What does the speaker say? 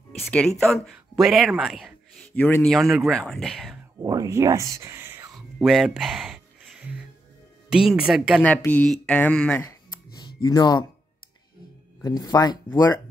Skeleton, where am I? You're in the underground. Oh, yes. Where things are gonna be, you know, gonna find where.